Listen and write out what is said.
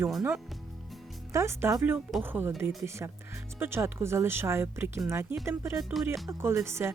Та ставлю охолодитися. Спочатку залишаю при кімнатній температурі, а коли все